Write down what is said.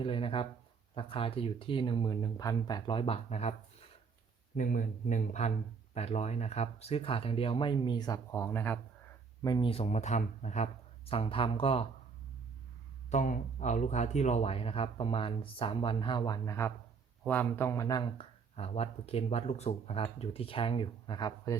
เลยนะครับ ราคาจะอยู่ที่ 11,800 บาทนะครับ 11,800 นะครับ ซื้อขาดอย่างเดียวไม่มีสับของนะครับ ไม่มีส่งมาทำนะครับ สั่งทำก็ ต้องเอาลูกค้าที่รอไหวนะครับ ประมาณ 3 วัน 5 วันนะครับ เพราะว่ามันต้องมานั่งวัดประเกณฑ์วัดลูกสูบนะครับ อยู่ที่แข้งอยู่นะครับก็จะ